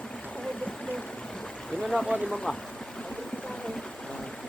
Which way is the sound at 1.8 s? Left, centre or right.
Centre.